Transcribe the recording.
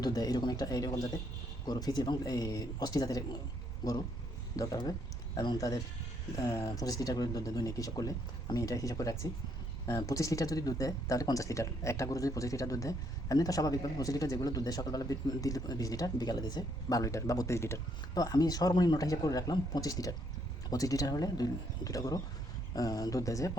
দুধ দেয়, এরকম জাতের গরু, ফিজি এবং এই অস্ট্রি জাতের গরু দরকার হবে। এবং তাদের 25 লিটার করে দুধ দেয় দৈনিক হিসাব করলে, আমি এটা হিসাব করে রাখছি। 25 লিটার যদি দুধ দেয় তাহলে 50 লিটার। একটা গরু যদি 25 লিটার দুধ দেয়, এমনি তো স্বাভাবিকভাবে 25 লিটার যেগুলো দুধ দেয় সকালবেলা দিলে 20 লিটার, বিকালে দিয়েছে 12 লিটার বা 32 লিটার। তো আমি সর্বনিম্নটা হিসাব করে রাখলাম 25 লিটার। 25 লিটার হলে দুটা গরু দুধ দেয় যে।